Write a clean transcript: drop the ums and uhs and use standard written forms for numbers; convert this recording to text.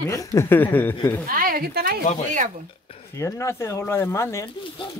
Ay, aquí está la diga, pues. Si él no hace solo ademanes, él de un solo.